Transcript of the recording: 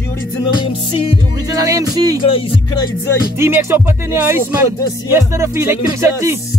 The original MC. The original MC. Crazy, crazy. D-Max op het in die huis, man. Eerste Rivier Electricity.